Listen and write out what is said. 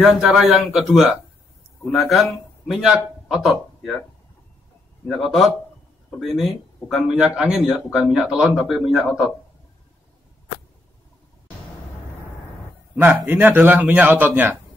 Kemudian cara yang kedua, gunakan minyak otot ya. Minyak otot seperti ini, bukan minyak angin ya, bukan minyak telon, tapi minyak otot. Nah, ini adalah minyak ototnya.